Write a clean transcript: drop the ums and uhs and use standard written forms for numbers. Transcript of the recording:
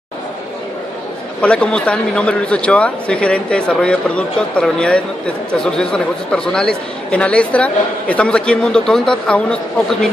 Hola, ¿cómo están? Mi nombre es Luis Ochoa, soy gerente de desarrollo de productos para unidades de soluciones a negocios personales en Alestra. Estamos aquí en Mundo Contact a unos pocos minutos.